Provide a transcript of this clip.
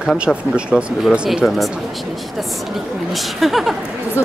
Bekanntschaften geschlossen über das Internet? Nee, das mache ich nicht. Das liegt mir nicht. So.